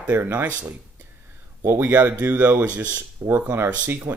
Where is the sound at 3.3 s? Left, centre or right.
Right.